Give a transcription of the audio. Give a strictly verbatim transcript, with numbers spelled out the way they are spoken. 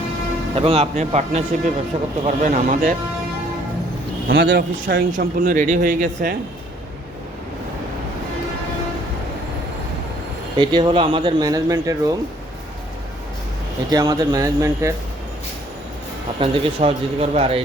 এবং আপনি পার্টনারশিপে ব্যবসা করতে পারবেন। আমাদের আমাদের অফিস স্বয়ং সম্পূর্ণ রেডি হয়ে গেছে। এটি হলো আমাদের ম্যানেজমেন্টের রুম। এটি আমাদের ম্যানেজমেন্টের, আপনাদেরকে সহযোগিতা করবে। আর।